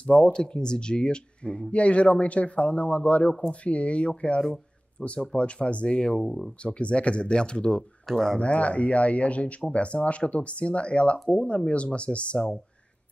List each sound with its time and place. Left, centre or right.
0.0 s speech: left
8.1 s speech: centre
8.4 s speech: left